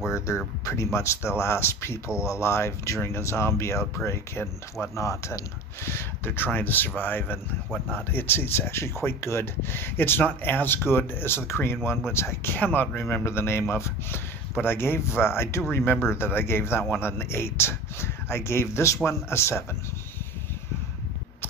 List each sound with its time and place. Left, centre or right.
0.9 s speech: left
5.9 s speech: left
12.5 s speech: left
13.2 s speech: left